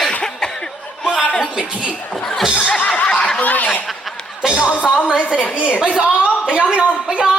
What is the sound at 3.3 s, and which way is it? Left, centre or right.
Honk, left.